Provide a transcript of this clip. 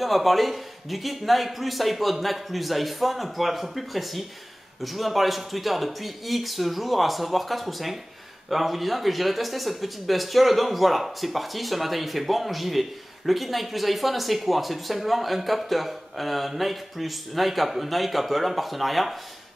On va parler du kit Nike plus iPod, Nike plus iPhone pour être plus précis. Je vous en parlais sur Twitter depuis X jours, à savoir 4 ou 5, en vous disant que j'irais tester cette petite bestiole. Donc voilà, c'est parti, ce matin il fait bon, j'y vais. Le kit Nike plus iPhone, c'est quoi? C'est tout simplement un capteur, un Nike Apple en partenariat.